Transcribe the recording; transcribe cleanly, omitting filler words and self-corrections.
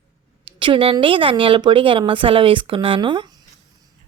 చూడండి, ధనియాల పొడి, గరం మసాలా వేసుకున్నాను.